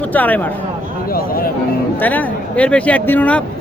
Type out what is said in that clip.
2.5 মাস, তাই না? এর বেশি একদিনও না।